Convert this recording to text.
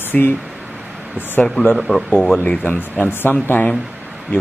See the circular or oval lesions, and sometimes you